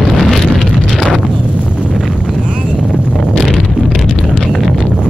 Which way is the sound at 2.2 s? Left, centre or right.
Centre.